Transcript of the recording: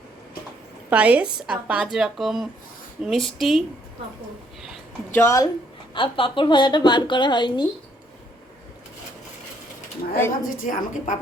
পায়েস আর 5 রকম মিষ্টি, জল আর পাঁপড় ভাজাটা বার করা হয়নি। মায়া ভাবছে যে আমাকে।